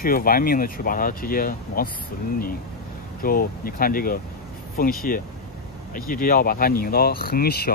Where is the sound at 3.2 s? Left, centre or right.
Left.